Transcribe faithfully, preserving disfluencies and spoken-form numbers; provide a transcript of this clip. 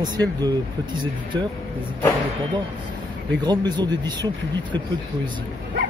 De petits éditeurs, des éditeurs indépendants. Les grandes maisons d'édition publient très peu de poésie.